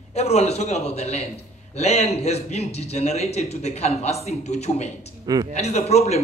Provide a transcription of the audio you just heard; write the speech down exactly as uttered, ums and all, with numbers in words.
Everyone is talking about the land. Land has been degenerated to the canvassing document. Mm. That is the problem.